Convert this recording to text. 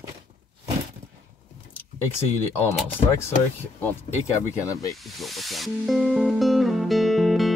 Ik zie jullie allemaal straks terug, want ik ga beginnen bij Globecam.